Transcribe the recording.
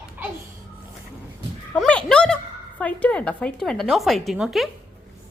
അമ്മേ, no no, fight വേണ്ട, fight വേണ്ട, no fighting, okay.